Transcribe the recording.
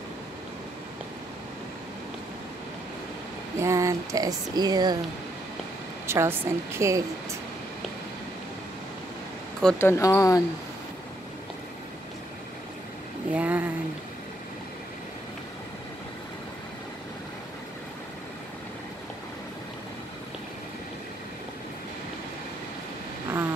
Yan, TSL, Charles and Keith, Cotton On. Yan.